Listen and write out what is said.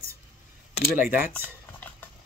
Leave it like that.